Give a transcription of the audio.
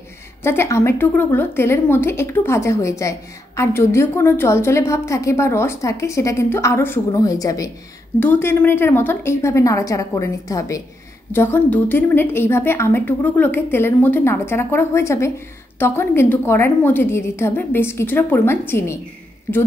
যাতে আমের টুকরোগুলো তেলের মধ্যে একটু ভাজা হয়ে যায়। আর যদিও কোনো জলজলে ভাব থাকে বা রস থাকে, সেটা কিন্তু আরও শুকনো হয়ে যাবে। 2-3 মিনিটের মতন এইভাবে নাড়াচাড়া করে নিতে হবে। যখন 2-3 মিনিট এইভাবে আমের টুকরোগুলোকে তেলের মধ্যে নাড়াচাড়া করা হয়ে যাবে, তখন কিন্তু কড়াইয়ের মধ্যে দিয়ে দিতে হবে বেশ কিছুটা পরিমাণ চিনি। যদি